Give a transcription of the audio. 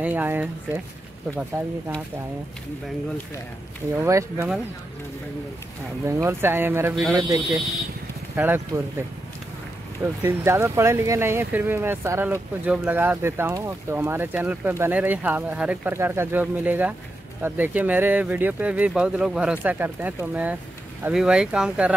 नहीं आए हैं से तो बता दीजिए कहाँ से आए हैं। बंगाल से आया। ये वेस्ट बंगाल? हाँ, बंगाल। हाँ, बंगाल से आए हैं मेरा वीडियो देख के, खड़गपुर से। तो फिर ज़्यादा पढ़े लिखे नहीं है, फिर भी मैं सारा लोग को जॉब लगा देता हूँ। तो हमारे चैनल पर बने रहिए, हर एक प्रकार का जॉब मिलेगा। और देखिए मेरे वीडियो पे भी बहुत लोग भरोसा करते हैं, तो मैं अभी वही काम कर रहा।